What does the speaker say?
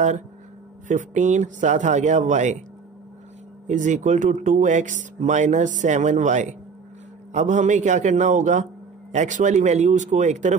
15 साथ आ गया y is equal to 2x minus 7y। अब हमें क्या करना होगा, x वाली वैल्यूज़ को एक तरफ।